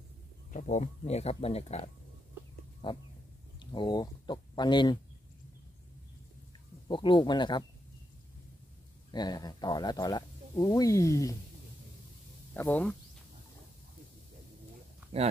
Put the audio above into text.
ครับผมนี่ครับบรรยากาศ ครับ โอ้ตกปลานิล พวกลูกมันนะครับ เนี่ยต่อแล้วต่อแล้วอุ้ย ครับผม